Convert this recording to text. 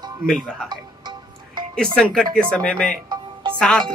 मिल रहा है। इस संकट के समय में साथ।